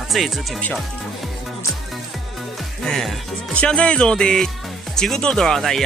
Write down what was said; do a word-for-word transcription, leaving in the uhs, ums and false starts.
这一只挺漂亮。哎，像这种得几个豆豆啊，大爷？